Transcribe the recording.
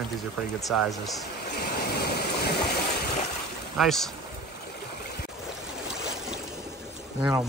These are pretty good sizes. Nice. And I'll